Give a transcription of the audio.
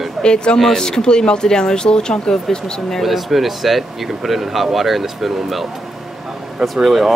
It's almost completely melted down. There's a little chunk of bismuth in there. When the spoon is set, you can put it in hot water and the spoon will melt. That's really awesome.